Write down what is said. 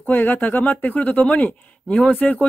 声が高まってくるとともに、日本成功。